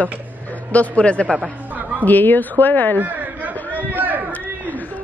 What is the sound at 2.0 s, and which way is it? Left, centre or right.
Speech, left.